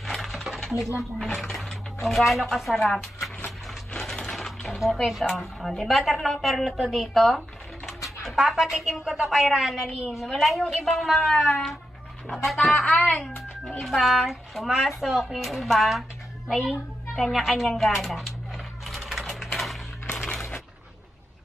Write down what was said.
Wait lang po. Kung gaano kasarap. Sa bukid, oh. Oh, diba ternong-terno to dito? Ipapatikim ko to kay Ranalyn. Wala yung ibang mga kabataan. Yung iba, pumasok. Yung iba, may kanya-kanyang gala.